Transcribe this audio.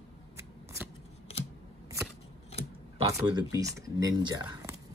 Baku the Beast Ninja.